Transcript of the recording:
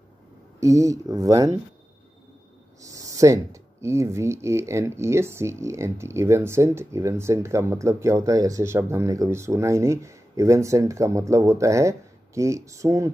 Evanescent, EVANESCENT, evanescent. Evanescent का मतलब क्या होता है? ऐसे शब्द हमने कभी सुना ही नहीं। इवेनेसेंट का मतलब होता है कि सून।